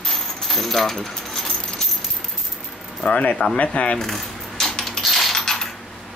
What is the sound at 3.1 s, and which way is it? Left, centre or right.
Mechanisms, left.